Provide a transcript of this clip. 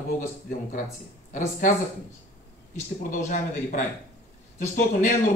Българската демокрация. Разказахме ги и ще продължаваме да ги правим. Защото не е нормално.